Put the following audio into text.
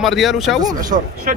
العمر ديالو تا هو؟ 7 شهور.